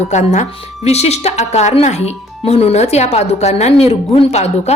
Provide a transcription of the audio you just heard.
पादुकांना विशिष्ट आकार नाही, म्हणूनच या पादुकांना निर्गुण पादुका.